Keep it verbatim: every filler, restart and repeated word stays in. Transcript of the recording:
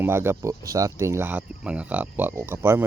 Umaga po sa ating lahat, mga kapwa ko ka-farmer.